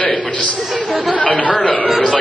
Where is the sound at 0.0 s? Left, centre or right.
Left.